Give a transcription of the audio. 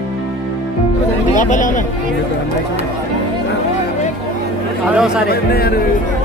दिखा पहले हमें। आ जाओ सारे।